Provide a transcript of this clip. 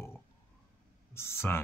Sana.